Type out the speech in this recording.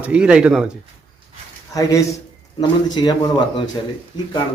ഈ ലൈറ്റ് എന്നാണ്. Hi guys, നമ്മളിന്ന് ചെയ്യാൻ പോകുന്ന വർക്ക് എന്ന് വെച്ചാൽ ഈ കാണുന്ന